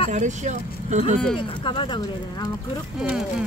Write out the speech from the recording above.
다르셔. 가슴이 깝깝하다 그래야 되나? 막 그렇고.